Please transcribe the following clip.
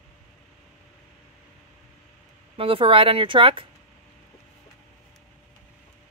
Want to go for a ride on your truck?